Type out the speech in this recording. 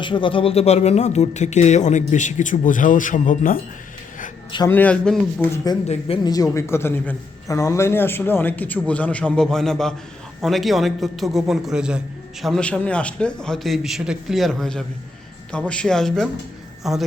আসলে কথা বলতে পারবেন না, দূর থেকে অনেক বেশি কিছু বোঝাও সম্ভব না। সামনে আসবেন, বুঝবেন, দেখবেন, নিজে অভিজ্ঞতা নেবেন। কারণ অনলাইনে আসলে অনেক কিছু বোঝানো সম্ভব হয় না বা অনেকেই অনেক তথ্য গোপন করে যায়। সামনাসামনি আসলে হয়তো এই বিষয়টা ক্লিয়ার হয়ে যাবে। তো অবশ্যই আসবেন আমাদের।